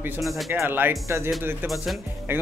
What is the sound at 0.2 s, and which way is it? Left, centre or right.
Speech, centre.